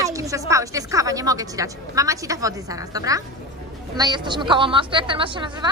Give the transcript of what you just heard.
Przespałeś, to jest kawa, nie mogę ci dać. Mama ci da wody zaraz, dobra? No i jesteśmy koło mostu. Jak ten most się nazywa?